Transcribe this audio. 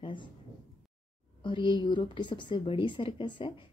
और ये यूरोप की सबसे बड़ी सर्कस है।